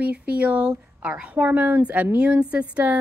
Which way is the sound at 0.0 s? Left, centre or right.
Right.